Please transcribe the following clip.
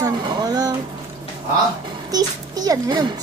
信我啦。啊？啲人喺度唔。